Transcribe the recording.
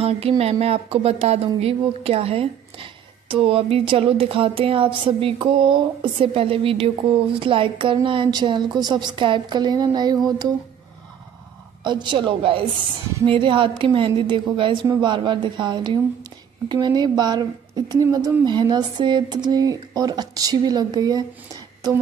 की मैं आपको बता दूंगी वो क्या है। तो अभी चलो दिखाते हैं आप सभी को। उससे पहले वीडियो को लाइक करना एंड चैनल को सब्सक्राइब कर लेना नए हो तो। और चलो गाइस, मेरे हाथ की मेहंदी देखो गाइस, मैं बार बार दिखा रही हूँ क्योंकि मैंने बार इतनी मतलब मेहनत से इतनी और अच्छी भी लग गई है। तो।